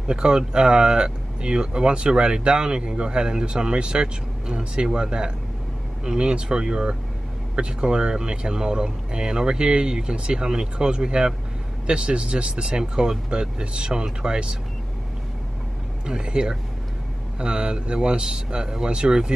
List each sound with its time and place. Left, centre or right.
0.1 s speech: centre
16.1 s speech: centre